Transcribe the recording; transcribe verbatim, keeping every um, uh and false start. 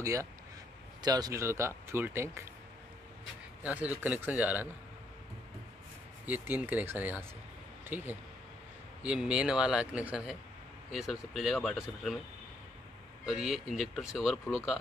गया चार सौ लीटर का फ्यूल टैंक। यहाँ से जो कनेक्शन जा रहा है ना, ये तीन कनेक्शन है यहाँ से, ठीक है। ये मेन वाला कनेक्शन है, ये सबसे पहले जाएगा वाटर सेपरेटर में, और ये इंजेक्टर से ओवरफ्लो का।